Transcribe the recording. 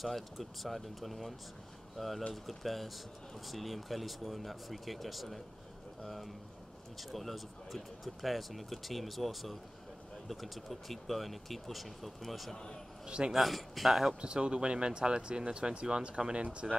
Good side in 21s. Loads of good players. Obviously Liam Kelly scoring that free kick yesterday. We just got loads of good players and a good team as well. So looking to keep going and keep pushing for promotion. Do you think that helped at all, the winning mentality in the 21s coming into that?